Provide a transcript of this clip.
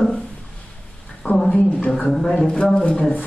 Convinto che ormai le prove